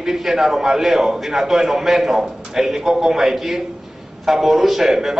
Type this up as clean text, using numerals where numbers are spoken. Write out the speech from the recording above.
Υπήρχε ένα ρωμαλαίο, δυνατό, ενωμένο ελληνικό κόμμα εκεί, θα μπορούσε με